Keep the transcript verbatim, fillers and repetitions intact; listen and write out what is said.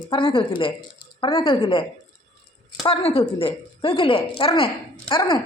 പറഞ്ഞ കേൾക്കില്ലേ? പറഞ്ഞ കേൾക്കില്ലേ? പറഞ്ഞ കേൾക്കില്ലേ? കേൾക്കില്ലേ? ഇറങ്ങ്, ഇറങ്ങ്.